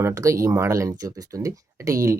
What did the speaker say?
ఉన్నట్టుగా ఈ మోడల్ అనేది చూపిస్తుంది. అంటే ఈ